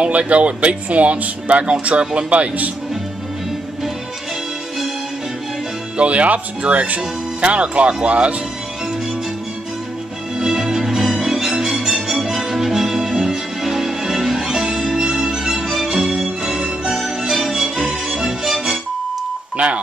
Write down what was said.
Don't let go, it beeps once, back on treble and bass. Go the opposite direction, counterclockwise. Now,